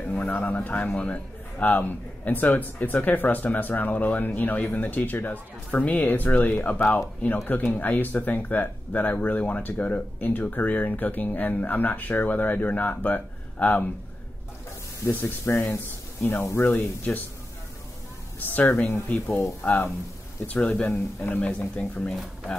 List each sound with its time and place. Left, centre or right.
0.0 s speech: left
15.0 s speech: left
18.4 s speech: left